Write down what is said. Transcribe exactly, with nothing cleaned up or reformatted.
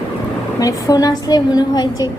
মানে ফোন আসলে মনে হয় যে।